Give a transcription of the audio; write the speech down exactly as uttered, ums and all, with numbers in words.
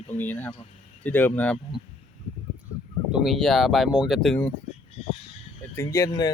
ตรงนี้นะครับผมที่เดิมนะครับผม ตรงนี้จะบ่ายโมงจะถึง ถึงเย็นเลย。